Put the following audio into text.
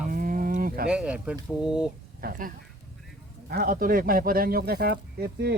มครับ เลยเอิ้นเพิ่นปู ครับ ค่ะ เอาตัวเลขมาให้พ่อแดงยกนะครับ FC.